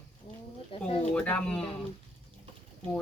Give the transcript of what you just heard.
โอ้แต่ ปู่ดำ ปู่